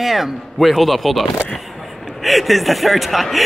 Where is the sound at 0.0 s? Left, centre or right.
Centre.